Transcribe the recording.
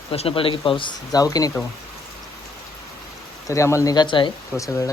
प्रश्न पडला की पाऊस जाऊ की नाही जाऊ, तरी आम्हाला निघायचं आहे थोडंसं वेळ.